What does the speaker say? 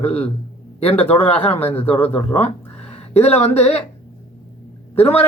என்ற தொடராக நம்ம இந்த தொடரை தொடர்றோம். இதில் வந்து திருமறை.